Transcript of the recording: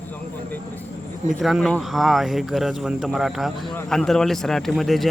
मित्रांनो, हा आहे गरजवंत मराठा. आंतरवाली सराटीमध्ये जे.